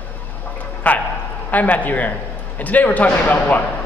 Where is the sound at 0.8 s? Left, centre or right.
Left.